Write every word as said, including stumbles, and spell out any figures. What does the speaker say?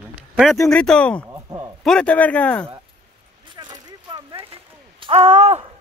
Pégate un grito. Púrate, verga. ¡Oh!